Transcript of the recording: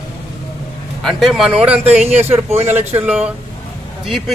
అంటే మనోడంతా ఏం చేశాడు పోయిన ఎలక్షన్లో? తీపి.